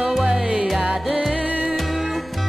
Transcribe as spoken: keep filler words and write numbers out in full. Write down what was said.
Way I do.